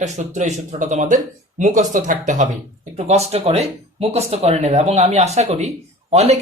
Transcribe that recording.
সূত্র, এই সূত্রটা তোমাদের মুখস্থ থাকতে হবে, একটু কষ্ট করে মুখস্থ করে নেবে। এবং আমি আশা করি অনেক।